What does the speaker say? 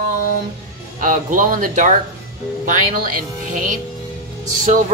Glow-in-the-dark vinyl and paint, silver.